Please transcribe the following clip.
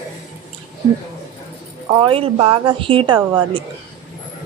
Oil బాగా heat అవ్వాలి.